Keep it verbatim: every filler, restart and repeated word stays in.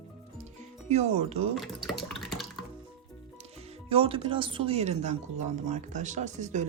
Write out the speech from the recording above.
Yoğurdu. Yoğurdu biraz sulu yerinden kullandım arkadaşlar. Siz de öyle.